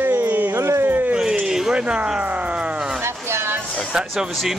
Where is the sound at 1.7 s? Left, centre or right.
Right.